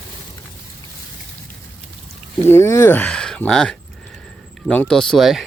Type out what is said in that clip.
ยื้อมา น้องตัวสวย